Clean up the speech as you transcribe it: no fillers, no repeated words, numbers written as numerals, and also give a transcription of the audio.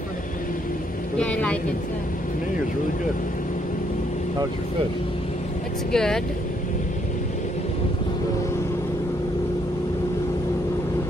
Yeah, I like it. Panini is really good. How's your fish? It's good.